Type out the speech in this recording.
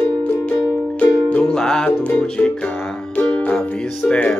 Do lado de cá, a vista é